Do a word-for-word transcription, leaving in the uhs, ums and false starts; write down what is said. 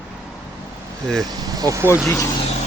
y, ochłodzić.